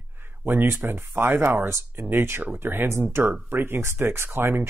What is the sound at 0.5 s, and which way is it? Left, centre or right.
Speech, right.